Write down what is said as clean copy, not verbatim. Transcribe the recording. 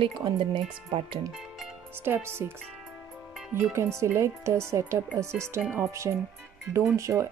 Click on the next button. Step 6. You can select the Setup Assistant option, Don't show